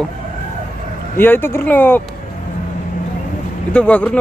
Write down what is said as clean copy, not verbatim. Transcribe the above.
Iya, itu gernuk. Itu buah gernuk.